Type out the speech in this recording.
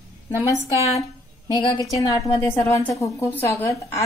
नमस्कार, मेघा किचन आर्टमध्ये सर्वांचं खूप खूप स्वागत. आज